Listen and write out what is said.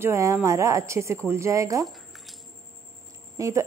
जो है हमारा अच्छे से खुल जाएगा, नहीं तो।